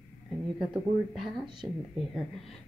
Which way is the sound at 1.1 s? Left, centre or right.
Centre.